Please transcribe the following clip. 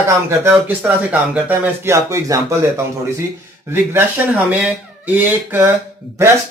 काम करता है और किस तरह से काम करता है, मैं इसकी आपको एग्जांपल देता हूं थोड़ी सी। रिग्रेशन हमें एक बेस्ट